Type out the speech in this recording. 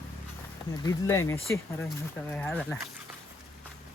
भिजलंय मी अशी. अरे हे सगळं ह्या झाला.